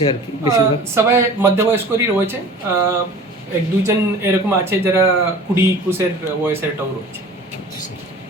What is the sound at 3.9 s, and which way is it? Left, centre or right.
Speech, centre.